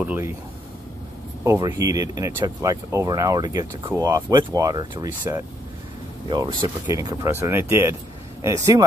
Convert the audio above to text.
Totally overheated, and it took like over an hour to get it to cool off with water to reset the old reciprocating compressor, and it did. And it seemed